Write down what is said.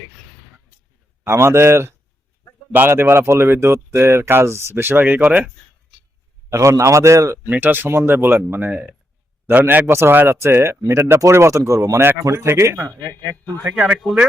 আমাদের বাগাতিপাড়া পল্লী বিদ্যুতের কাজ বেশিরভাগই করে। এখন আমাদের মিটার সম্বন্ধে বলেন, মানে ধরেন এক বছর হয়ে যাচ্ছে, মিটারটা পরিবর্তন করব, মানে এক খুঁটি থেকে এক কুল থেকে আরেক কুলে।